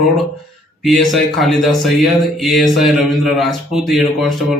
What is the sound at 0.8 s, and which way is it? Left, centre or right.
Speech, centre.